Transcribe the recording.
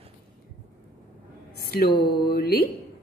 Slowly.